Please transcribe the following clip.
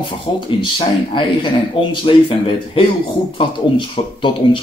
Van God in zijn eigen en ons leven en weet heel goed wat tot ons.